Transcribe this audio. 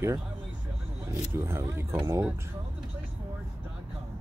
Here. You do have eco mode.